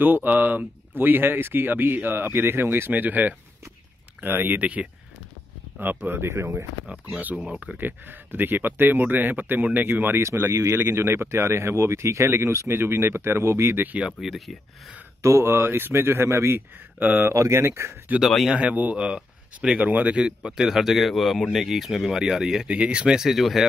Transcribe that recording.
तो वही है इसकी। अभी आप ये देख रहे होंगे इसमें जो है, ये देखिए आप देख रहे होंगे, आपको मैं जूम आउट करके तो देखिए पत्ते मुड़ रहे हैं, पत्ते मुड़ने की बीमारी इसमें लगी हुई है, लेकिन जो नए पत्ते आ रहे हैं वो अभी ठीक है, लेकिन उसमें जो भी नए पत्ते आ रहे हैं वो भी देखिए आप, ये देखिए। तो इसमें जो है मैं अभी ऑर्गेनिक जो दवाइयाँ हैं वो स्प्रे करूँगा। देखिए पत्ते हर जगह मुड़ने की इसमें बीमारी आ रही है। देखिए इसमें से जो है।